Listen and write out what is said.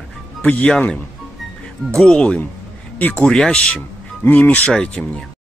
Пьяным, голым и курящим не мешайте мне.